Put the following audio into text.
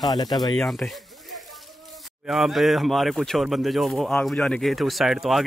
हालत है भाई यहाँ पे। यहाँ पे हमारे कुछ और बंदे जो वो आग बुझाने गए थे उस साइड, तो आग।